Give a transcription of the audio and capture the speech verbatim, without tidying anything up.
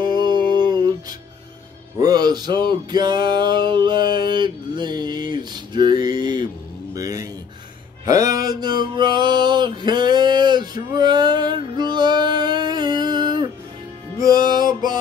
Were so gallantly streaming, and the rocket's red glare, the